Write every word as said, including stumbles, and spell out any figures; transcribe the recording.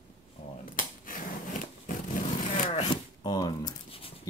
On. On.